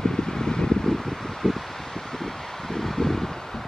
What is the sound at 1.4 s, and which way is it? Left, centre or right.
Rustling leaves, centre.